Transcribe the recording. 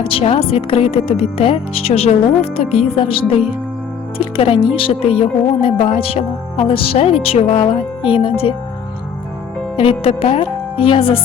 Час відкрити тобі те, що жило в тобі завжди. Тільки раніше ти його не бачила, а лише відчувала іноді. Відтепер я за.